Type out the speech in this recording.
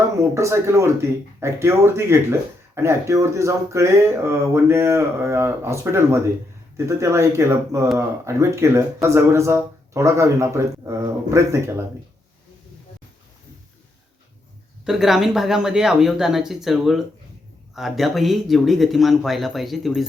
मोटरसायकलवरती ॲक्टिवावरती घेतलं आणि ॲक्टिवावरती जाऊन कळे वन्य हॉस्पिटलमध्ये तिथं त्याला हे केलं, ॲडमिट केलं. जगवण्याचा थोडा का विना प्रयत्न केला मी. तर ग्रामीण भागामध्ये अवयवदानाची चळवळ अद्यापही जेवढी गतिमान व्हायला पाहिजे तेवढी.